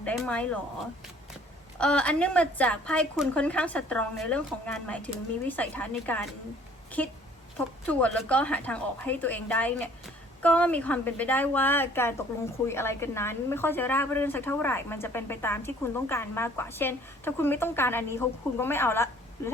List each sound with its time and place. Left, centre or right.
0.0 s a woman's voice: centre
1.8 s a woman's voice: centre